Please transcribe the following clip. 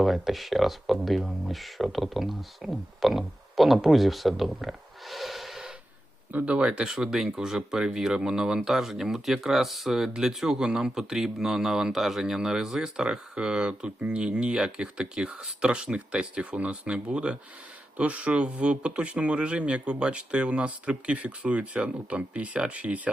Давайте ще раз подивимося, що тут у нас. Ну, по напрузі все добре. Ну, давайте швиденько вже перевіримо навантаження. От якраз для цього нам потрібно навантаження на резисторах. Тут ніяких таких страшних тестів у нас не буде. Тож в поточному режимі, як ви бачите, у нас стрибки фіксуються, ну, там 50-60.